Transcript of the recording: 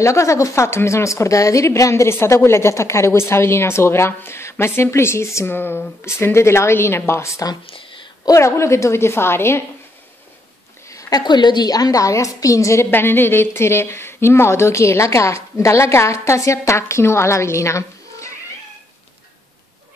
La cosa che ho fatto, mi sono scordata di riprendere, è stata quella di attaccare questa velina sopra, ma è semplicissimo, stendete la velina e basta. Ora quello che dovete fare è quello di andare a spingere bene le lettere in modo che dalla carta si attacchino alla velina.